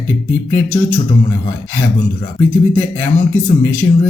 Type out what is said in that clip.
একটি পিঁপড়ের চেয়েও ছোট মনে হয়। হ্যাঁ বন্ধুরা, পৃথিবীতে এমন কিছু মেশিন।